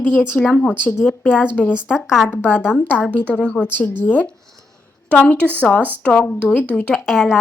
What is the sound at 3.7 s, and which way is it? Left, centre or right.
Speech, left.